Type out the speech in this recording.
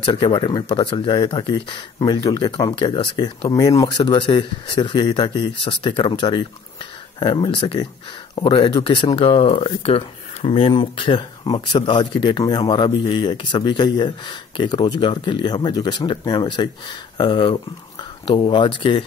के बारे में पता चल जाए ताकि मिलजुल के काम किया जा सके। तो मेन मकसद वैसे सिर्फ यही था कि सस्ते कर्मचारी मिल सके। और एजुकेशन का एक मेन मुख्य मकसद आज की डेट में हमारा भी यही है कि सभी का ही है कि एक रोजगार के लिए हम एजुकेशन लेते हैं हमेशा ही। तो आज के।